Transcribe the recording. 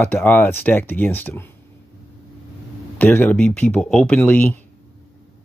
The odds stacked against them. There's going to be people openly.